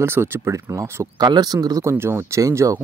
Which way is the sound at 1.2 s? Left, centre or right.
Right.